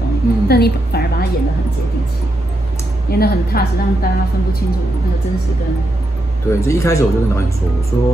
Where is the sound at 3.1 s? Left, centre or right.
Left.